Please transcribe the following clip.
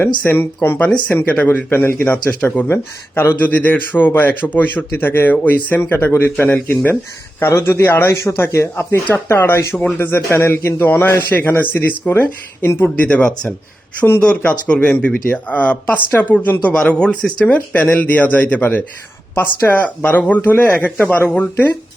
Same company same ক্যাটাগরির panel কেনার চেষ্টা করবেন। কারো যদি 150 বা 165 থাকে, ওই সেম ক্যাটাগরির প্যানেল কিনবেন। কারো যদি 250 থাকে, আপনি 4টা 250 ভোল্টেজের প্যানেল কিন্তু অনায়াসে এখানে সিরিজ করে ইনপুট দিতে পারছেন। সুন্দর কাজ করবে এমপিপিটি। 5টা পর্যন্ত 12 ভোল্ট সিস্টেমের প্যানেল দেওয়া যাইতে পারে। 5টা 12 ভোল্ট হলে এক একটা 12 ভোল্টে।